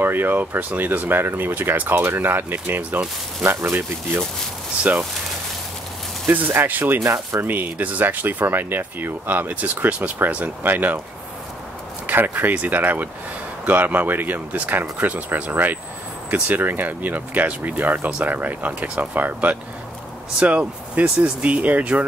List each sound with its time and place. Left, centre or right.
0.0 s speech: right
6.2 s speech: right
7.0 s speech: right
7.4 s speech: right
12.1 s speech: right